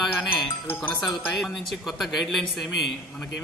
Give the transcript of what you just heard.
అలాగానే అవి కొనసాగుతాయి. సంబంధించి కొత్త గైడ్ లైన్స్ ఏమి మనకేమి.